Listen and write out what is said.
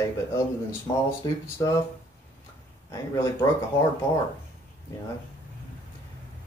But other than small stupid stuff, I ain't really broke a hard part, you know.